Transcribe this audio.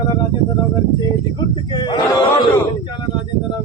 రాజేంద్రరావు గారి చేతి గుర్తుకే, వెలిచాల రాజేంద్రరావు.